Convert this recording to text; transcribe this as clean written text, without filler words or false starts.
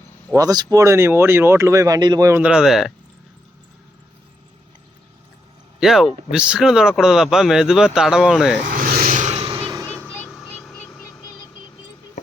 உதச்சு போடு. நீ ஓடி ரோட்டில் போய் வண்டியில் போய் விழுந்துடாத. ஏ விசுக்குன்னு தொடக்கூடாதுப்பா, மெதுவாக தடவானு.